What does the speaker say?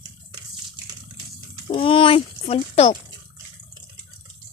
โอ้ยฝนตก